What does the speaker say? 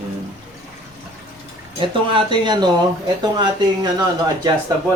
Itong ating adjustable.